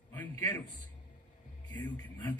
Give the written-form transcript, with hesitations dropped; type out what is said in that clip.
Banqueros. Quiero que maten.